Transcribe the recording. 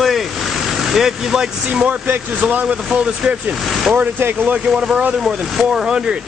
If you'd like to see more pictures along with a full description, or to take a look at one of our other more than 400